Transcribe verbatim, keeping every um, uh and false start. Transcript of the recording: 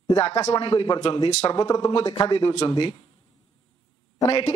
ଯଦି ଆକାଶବାଣୀ କରିପାରୁଛନ୍ତି, ସର୍ବତ୍ର ତୁମକୁ ଦେଖା ଦେଇ ଦଉଛନ୍ତି, ତାହେଲେ ଏଠି।